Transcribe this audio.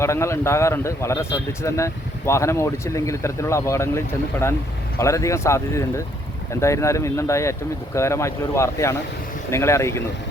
അപകടങ്ങൾ ഉണ്ടാകാറുണ്ട്. വളരെ ശ്രദ്ധിച്ച് തന്നെ വാഹനം ഓടിച്ചില്ലെങ്കിൽ ഇത്തരത്തിലുള്ള അപകടങ്ങളിൽ ചെന്ന് പെടാൻ വളരെയധികം സാധ്യതയുണ്ട്. എന്തായിരുന്നാലും ഇന്നുണ്ടായ ഏറ്റവും ദുഃഖകരമായിട്ടുള്ളൊരു വാർത്തയാണ് നിങ്ങളെ അറിയിക്കുന്നത്.